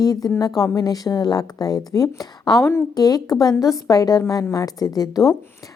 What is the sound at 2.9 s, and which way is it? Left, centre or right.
A woman's voice, left.